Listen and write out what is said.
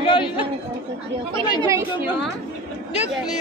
This one is also 3 Price nyo? Yes, please.